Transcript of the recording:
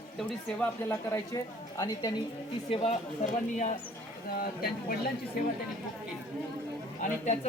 तेवढी सेवा आपल्याला करायची आहे. आणि त्यांनी ती सेवा सर्वांनी या त्यांच्या वडिलांची सेवा त्यांनी खूप केली आणि त्याचं.